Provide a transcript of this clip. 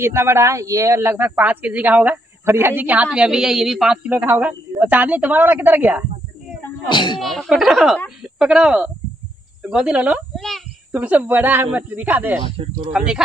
इतना बड़ा है, ये लगभग 5 केजी का होगा। और रिया जी के हाथ में अभी है, ये भी 5 किलो का होगा। और चांदनी तुम्हारा वाला किधर गया? पकड़ो पकड़ो, गोदी लो लो, तुमसे बड़ा है मछली, दिखा दे, हम दिखा।